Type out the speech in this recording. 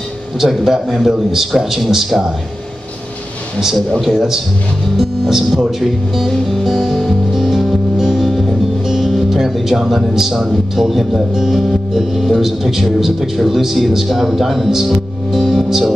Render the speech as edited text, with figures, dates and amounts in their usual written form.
Looks like the Batman building is scratching the sky. And I said, okay, that's some poetry. And apparently John Lennon's son told him that there was a picture, it was a picture of Lucy in the sky with diamonds. And so